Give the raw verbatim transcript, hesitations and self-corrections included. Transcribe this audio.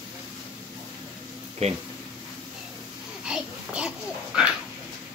Kane.